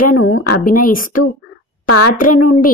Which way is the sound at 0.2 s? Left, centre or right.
Left.